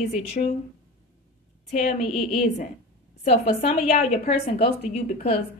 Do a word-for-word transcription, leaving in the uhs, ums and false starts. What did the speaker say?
Is it true? Tell me it isn't. So for some of y'all, your person ghosted you because